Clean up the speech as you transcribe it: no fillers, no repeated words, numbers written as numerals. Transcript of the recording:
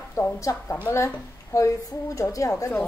當汁咁樣咧，去敷咗之後，跟住。